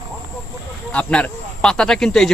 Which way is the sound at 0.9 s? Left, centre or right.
Centre.